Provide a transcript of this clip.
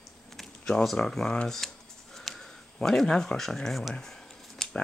Jaws of Dark Demise. Why do I even have Crush on here anyway? It's bad.